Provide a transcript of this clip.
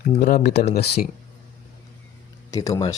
Grabe talaga si Tito Mars.